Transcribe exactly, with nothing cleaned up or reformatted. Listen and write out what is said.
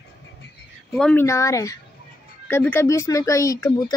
वो मीनार है, कभी कभी उसमें कोई कबूतर।